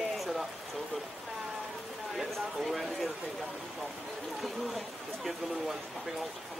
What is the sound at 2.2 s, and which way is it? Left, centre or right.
Speech, centre.